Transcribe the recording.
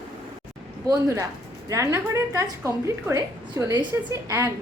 বন্ধুরা, রান্নাঘরের কাজ কমপ্লিট করে চলে এসেছি।